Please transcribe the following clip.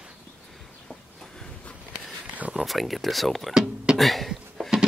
I don't know if I can get this open.